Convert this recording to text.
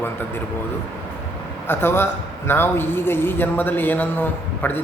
ಇರುವಂಥದ್ದಿರ್ಬೋದು, ಅಥವಾ ನಾವು ಈಗ ಈ ಜನ್ಮದಲ್ಲಿ ಏನನ್ನು ಪಡೆದಿದ್ದೇವೆ.